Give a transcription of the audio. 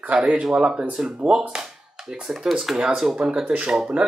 करेज वाला pencil box देख सकते हो। इसको यहाँ से ओपन करते हैं शार्पनर।